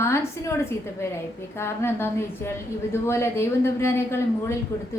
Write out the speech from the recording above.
ഫാൻസിനോട് ചീത്തപ്പേരായിപ്പോയി. കാരണം എന്താണെന്ന് വെച്ചാൽ ഇതുപോലെ ദൈവം തമ്പുരാനേക്കാളും മുകളിൽ കൊടുത്തു.